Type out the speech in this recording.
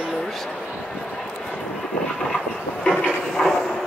Luz.